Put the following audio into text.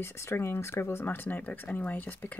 Stringing Scribbles That Matter notebooks anyway, just because.